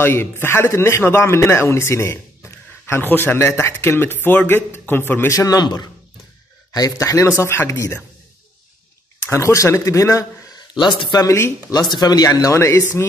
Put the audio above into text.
طيب في حالة ان إحنا ضاع مننا أو نسيناه، هنخش هنلاقي تحت كلمة forget confirmation number، هيفتح لنا صفحة جديدة. هنخش هنكتب هنا last family. last family يعني لو أنا اسمي.